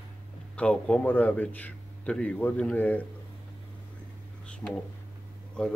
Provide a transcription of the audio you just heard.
Kao komora već 3 godine smo